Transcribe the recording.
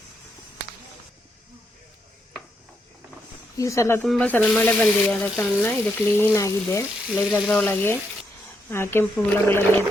ಈ ಸಲ ತುಂಬ ಸಲ ಮಳೆ ಬಂದಿದೆ, ಆದ ಕಾರಣ ಇದು ಕ್ಲೀನ್ ಆಗಿದೆ. ಇಲ್ಲದ್ರೆ ಅದರೊಳಗೆ ಕೆಂಪು ಹುಳಗಳೆಲ್ಲ.